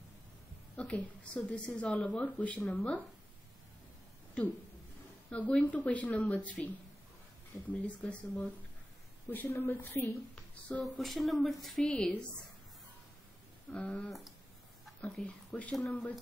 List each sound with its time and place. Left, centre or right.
0.7 s speech: centre
5.3 s speech: centre
10.0 s speech: centre
13.7 s speech: centre
15.2 s speech: centre
15.7 s speech: centre